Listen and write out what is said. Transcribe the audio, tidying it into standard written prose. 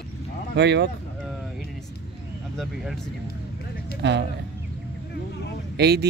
Where you work? ADC, Abu Dhabi Electricity Board. AD.